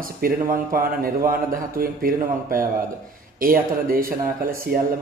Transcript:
පිරිනිවන් පාන නිර්වාණ ධාතුවෙන් පිරිනිවන් පෑවාද ඒ අතර දේශනා කළ සියල්ලම.